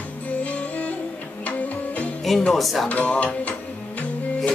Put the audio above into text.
این نوع زبان.